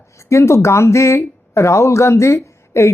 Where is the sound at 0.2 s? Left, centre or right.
Left.